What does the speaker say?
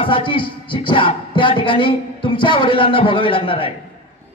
शिक्षा त्या ठिकाणी तुमच्या वडिलांना भोगावी लागणार आहे.